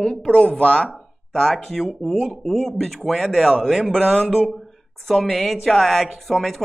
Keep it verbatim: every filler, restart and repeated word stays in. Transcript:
Comprovar, tá, que o, o, o Bitcoin é dela. Lembrando, somente, a, somente quando